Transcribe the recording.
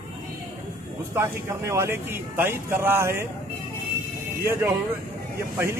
गुस्ताखी करने वाले की तायीद कर रहा है। ये जो ये पहली।